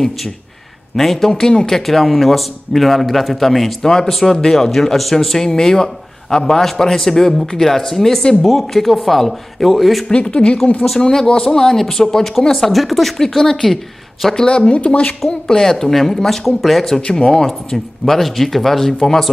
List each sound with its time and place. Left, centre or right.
0.9 s speech: centre
1.3 s a man's voice: centre
1.9 s a man's voice: centre
10.0 s speech: left
10.9 s a man's voice: centre; by 15.1 s left
15.2 s a man's voice: centre